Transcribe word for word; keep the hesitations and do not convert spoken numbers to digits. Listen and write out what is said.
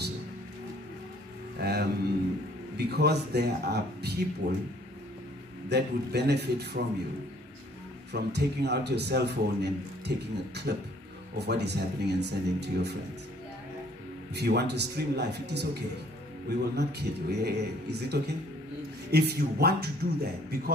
Um, because there are people that would benefit from you, from taking out your cell phone and taking a clip of what is happening and sending to your friends. If you want to stream live, it is okay. We will not kill you. Is it okay? If you want to do that, because